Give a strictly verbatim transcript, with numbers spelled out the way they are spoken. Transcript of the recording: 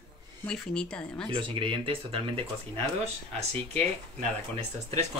Muy finita además. Y los ingredientes totalmente cocinados, así que nada, con estos tres